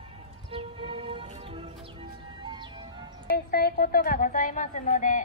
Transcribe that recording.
したいことがございますので。